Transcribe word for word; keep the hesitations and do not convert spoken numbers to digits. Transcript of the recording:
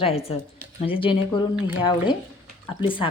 राहायचं, म्हणजे जेणेकरून हे आवळे आपली साखर.